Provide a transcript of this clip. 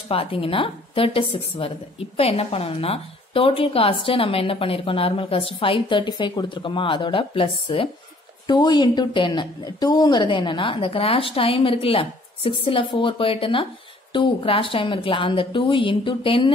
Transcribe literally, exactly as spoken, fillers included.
பார்த்தீங்கன்னா thirty six வருது. இப்போ என்ன பண்ணணும்னா டோட்டல் காஸ்ட்டை நம்ம என்ன பண்ணியிருக்கோம், normal cost five thirty five கொடுத்துருக்கோமா, அதோட plus two into ten. டூங்கிறது என்னன்னா இந்த கிராஷ் டைம் இருக்குல்ல, சிக்ஸ்ல ஃபோர் போயிட்டுன்னா two crash time இருக்குல்ல, அந்த two into ten.